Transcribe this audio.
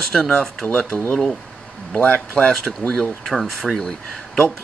Just enough to let the little black plastic wheel turn freely. Don't